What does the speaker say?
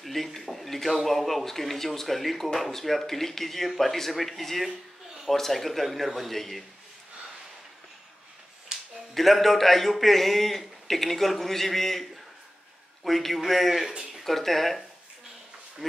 Link लिखा हुआ होगा, उसके नीचे उसका लिंक होगा, उस पर आप क्लिक कीजिए, पार्टिसिपेट कीजिए और साइकिल का विनर बन जाइए। glam.io पे ही टेक्निकल गुरुजी भी कोई गिव अवे करते हैं।